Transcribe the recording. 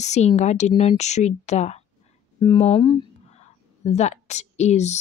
Singer did not read the memo, that is.